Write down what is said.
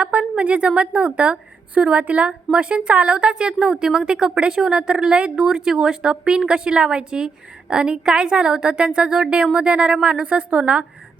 पण म्हणजे जमत नव्हतं सुरुवातीला, मशीन चालवताच येत नव्हती. मग ते कपडे शिवणं तर लय दूरची गोष्ट, पिन कशी लावायची. आणि काय झालं होतं, त्यांचा जो डेमो देणारा माणूस असतो ना.